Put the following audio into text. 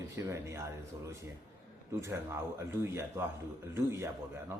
ဖြစ်မဲ့နေရာတွေဆိုလို့ရှိရင်သူ့ထက်ငါကိုအလုအယက်သွားလှူအလုအယက်ပေါ့ဗျာနော်။